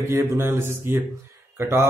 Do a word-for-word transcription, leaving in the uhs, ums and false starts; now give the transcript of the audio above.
किए, बिना एनालिसिस किए कटा।